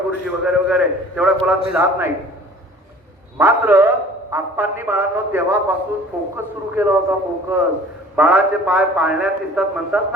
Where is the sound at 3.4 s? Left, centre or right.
Centre.